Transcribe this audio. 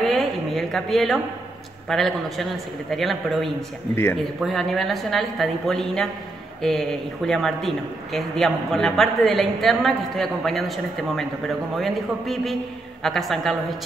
Y Miguel Capielo para la conducción en la Secretaría en la provincia. Bien. Y después a nivel nacional está Dipolina y Julia Martino, que es, digamos, con la parte de la interna que estoy acompañando yo en este momento. Pero como bien dijo Pipi, acá San Carlos es